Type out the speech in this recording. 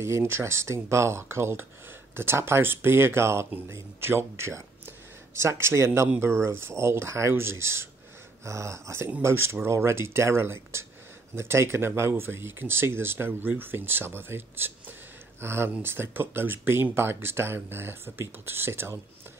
Interesting bar called the Taphouse Beer Garden in Jogja. It's actually a number of old houses. I think most were already derelict, and they've taken them over. You can see there's no roof in some of it, and they put those bean bags down there for people to sit on.